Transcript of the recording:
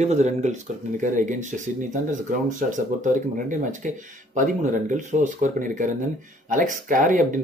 20 ரன்கள் ஸ்கோர் பண்ணியிருக்காரு against Sydney thunders. Ground ஸ்டாட்ஸை பொறுத்த வரைக்கும் 2 மேட்ச்க்கு 13 ரன்கள் ஸ்கோர் பண்ணியிருக்காரு. தென் அலெக்ஸ் கேரி அப்படின்னு.